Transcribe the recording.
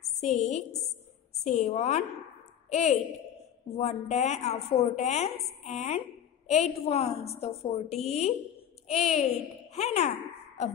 6, 7, 8, 1 10, 4 tens and 8 ones, तो 48 है ना। अब।